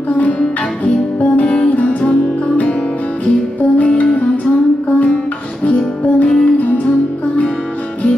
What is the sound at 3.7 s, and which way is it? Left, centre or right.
Music, left.